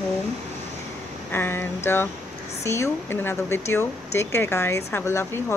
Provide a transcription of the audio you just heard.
Home, and see you in another video. Take care guys, have a lovely holiday.